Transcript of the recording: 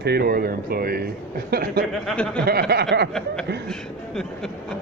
Paid or their employee.